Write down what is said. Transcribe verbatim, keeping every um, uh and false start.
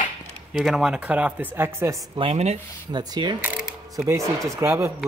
You're gonna wanna cut off this excess laminate that's here. So basically just grab a